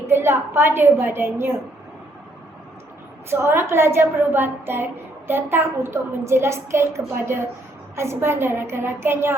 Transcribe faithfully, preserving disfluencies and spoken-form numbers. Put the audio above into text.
Gelap pada badannya. Seorang pelajar perubatan datang untuk menjelaskan kepada Azman dan rakan-rakannya.